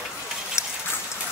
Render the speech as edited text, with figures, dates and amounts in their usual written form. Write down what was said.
(no speech)